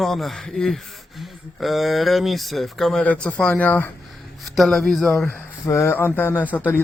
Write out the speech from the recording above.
I w remisy, w kamerę cofania, w telewizor, w antenę.